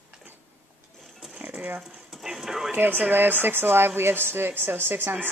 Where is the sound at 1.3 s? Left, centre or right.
Right.